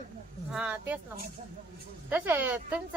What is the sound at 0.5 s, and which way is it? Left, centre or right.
Speech, centre.